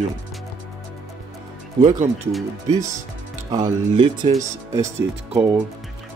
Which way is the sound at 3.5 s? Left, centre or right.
Centre.